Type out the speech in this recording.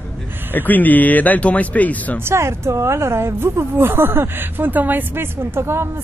E quindi dai il tuo MySpace? Certo, allora è www.myspace.com.